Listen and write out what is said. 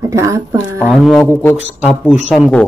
Ada apa? Anu aku kok kapusan kok.